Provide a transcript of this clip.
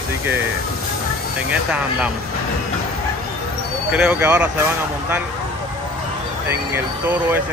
Así que en estas andamos. Creo que ahora se van a montar en el toro ese.